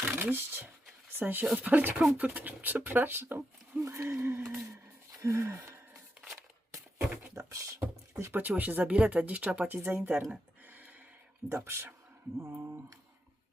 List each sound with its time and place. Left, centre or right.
0.2 s speech: right
7.1 s a sound: centre
7.3 s beatboxing: right
8.1 s speech: right
8.4 s speech: right
10.7 s a sound: right
11.4 s speech: right